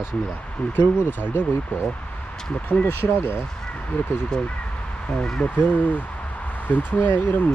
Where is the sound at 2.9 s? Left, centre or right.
Left.